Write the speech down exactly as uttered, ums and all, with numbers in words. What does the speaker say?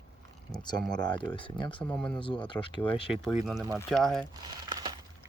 У цьому радіусі. Не в самому низу, а трошки вище, відповідно, нема тяги.